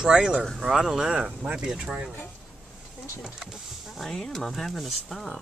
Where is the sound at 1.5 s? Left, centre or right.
Centre.